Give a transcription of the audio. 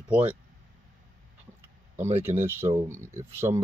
Point I'm making this so if